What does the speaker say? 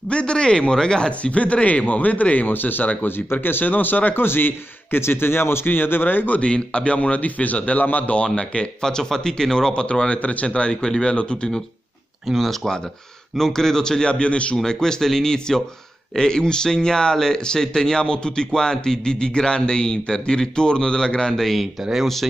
Vedremo ragazzi, vedremo, vedremo se sarà così, perché se non sarà così, che ci teniamo Skriniar, De Vrij e Godin, abbiamo una difesa della Madonna che faccio fatica in Europa a trovare tre centrali di quel livello tutti in una squadra. Non credo ce li abbia nessuno e questo è l'inizio, è un segnale, se teniamo tutti quanti, di grande Inter, di ritorno della grande Inter, è un segnale.